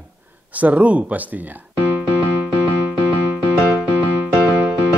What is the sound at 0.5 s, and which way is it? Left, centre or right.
A man's voice, right.